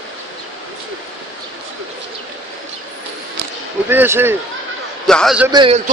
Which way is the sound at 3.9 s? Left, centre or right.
Centre.